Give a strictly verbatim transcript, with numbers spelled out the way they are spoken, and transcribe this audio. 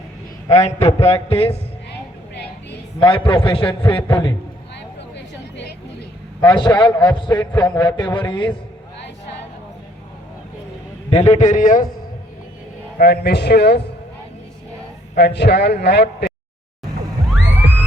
And to practice my profession faithfully. I shall abstain from whatever is deleterious and mischievous and shall not.